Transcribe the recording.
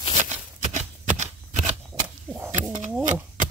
โอ้โห